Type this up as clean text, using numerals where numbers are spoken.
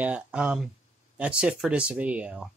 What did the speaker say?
Yeah, that's it for this video.